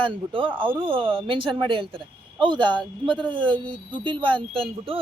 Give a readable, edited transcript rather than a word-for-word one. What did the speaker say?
ಅಂದ್ಬಿಟ್ಟು ಅವರು ಮೆನ್ಷನ್ ಮಾಡಿ ಹೇಳ್ತಾರೆ. ಹೌದಾ, ನಿಮ್ಮ ಹತ್ರ ದುಡ್ಡಿಲ್ವಾ ಅಂತ ಅಂದ್ಬಿಟ್ಟು.